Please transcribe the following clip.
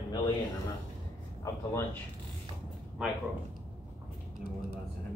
Millie, and I'm out to lunch. Micro. No one last.